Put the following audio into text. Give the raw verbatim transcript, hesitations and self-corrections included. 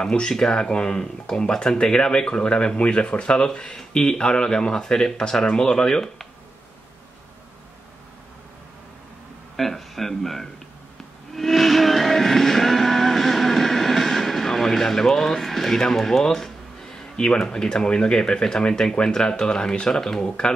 Música con, con bastante graves, con los graves muy reforzados. Y ahora lo que vamos a hacer es pasar al modo radio. F M mode. Vamos a quitarle voz, le quitamos voz. Y bueno, aquí estamos viendo que perfectamente encuentra todas las emisoras, podemos buscarlo.